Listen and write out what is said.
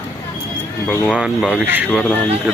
भगवान बागेश्वर धाम के।